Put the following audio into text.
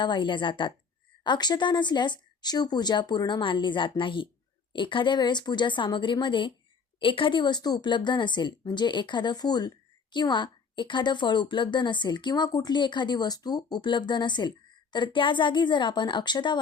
वाहिल्या जातात. अक्षता नसल्यास शिवपूजा पूर्ण मानली जात नाही. एखाद्या वेळेस पूजा सामग्रीमध्ये एखादी वस्तू उपलब्ध नसेल, म्हणजे एखादं फूल किंवा एखादं फळ उपलब्ध नसेल किंवा कुठली एखादी वस्तू उपलब्ध नसेल, तर त्या जागी जर आपण अक्षता